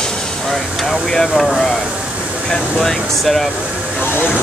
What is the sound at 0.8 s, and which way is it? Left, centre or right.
Speech, centre.